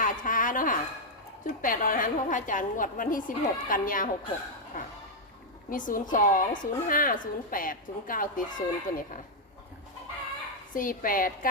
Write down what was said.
ช้าเนาะค่ะ ชุด8อรหันต์ของพระอาจารย์งวดวันที่ 16 กันยา66 ค่ะ มี 02 05 08 09 ติด0ตัวนี้ค่ะ 48